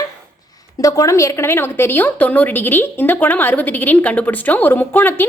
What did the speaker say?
இந்த கோணம் ஏற்கனவே நமக்கு தெரியும் 90 டிகிரி. இந்த கோணம் 60 டிகிரின்னு கண்டுபிடிச்சிட்டோம். ஒரு முக்கோணத்தின்